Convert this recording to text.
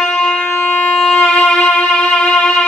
(no speech)